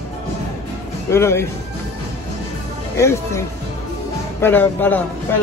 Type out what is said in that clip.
Pero este, para.